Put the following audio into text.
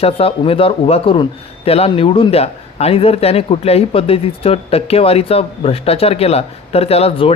पक्षाचा उमेदवार उभा करून त्याला निवडून द्या आणि जर त्याने कुठल्याही पद्धतीचं टक्केवारीचा भ्रष्टाचार केला तर त्याला जोड.